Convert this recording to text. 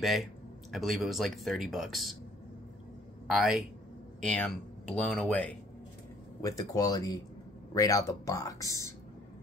eBay. I believe it was like 30 bucks. I am blown away with the quality right out the box.